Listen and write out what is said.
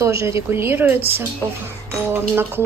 Тоже регулируется по наклону.